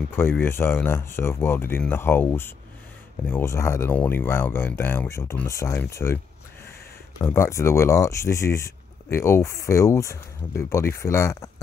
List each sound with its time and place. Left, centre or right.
0.1 s speech: centre
7.2 s speech: centre